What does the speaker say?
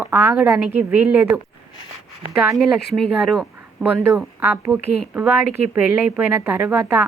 ఆగడానికి వీల్లేదు. ధాన్యలక్ష్మి గారు ముందు అప్పుకి వాడికి పెళ్ళైపోయిన తర్వాత.